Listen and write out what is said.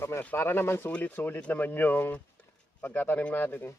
Para naman sulit-sulit naman yung pagkatanim natin.